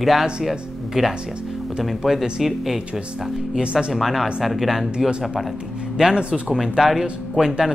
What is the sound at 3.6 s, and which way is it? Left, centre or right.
Speech, right.